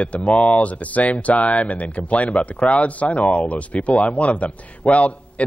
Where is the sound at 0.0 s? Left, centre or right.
Left.